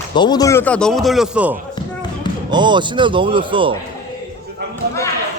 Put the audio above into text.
너무 돌렸다, 너무 돌렸어. 시내로 너무 줬어.